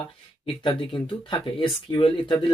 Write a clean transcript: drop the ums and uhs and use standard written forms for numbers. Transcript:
ইত্যাদি কিন্তু থাকে, এসকিউএল ইত্যাদি।